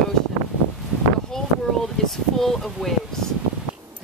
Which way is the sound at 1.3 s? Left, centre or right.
Centre.